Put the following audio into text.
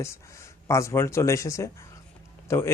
5 volt চলে এসেছে। তো।